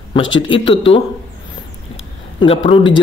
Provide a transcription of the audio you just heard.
Masjid itu tuh nggak perlu.